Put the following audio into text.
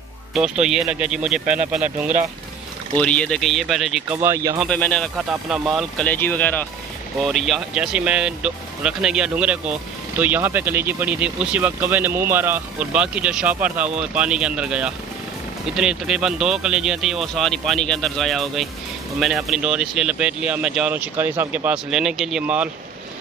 दोस्तों ये लगे जी मुझे पहला पहला ढुंगरा, और ये देखें ये बैठे जी कौवा। यहाँ पे मैंने रखा था अपना माल कलेजी वगैरह, और यहाँ जैसे ही मैं रखने गया ढुंगरे को तो यहाँ पे कलेजी पड़ी थी। उसी वक्त कौवे ने मुंह मारा और बाकी जो शापर था वो पानी के अंदर गया। इतनी तकरीबन 2 कलेजियाँ थी, वो सारी पानी के अंदर ज़ाया हो गई। और मैंने अपनी डोर इसलिए लपेट लिया। मैं जा रहा हूँ शिकारी साहब के पास लेने के लिए माल।